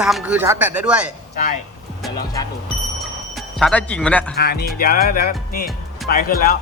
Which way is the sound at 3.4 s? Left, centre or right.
Centre.